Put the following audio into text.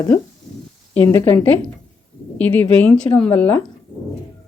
ఎందుకంటే ఇది వేయించడం వల్ల.